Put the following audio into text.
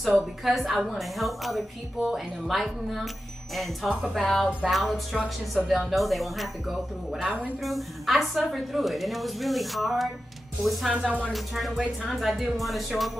So because I want to help other people and enlighten them and talk about bowel obstruction so they'll know they won't have to go through what I went through, I suffered through it, and it was really hard. It was times I wanted to turn away, times I didn't want to show up.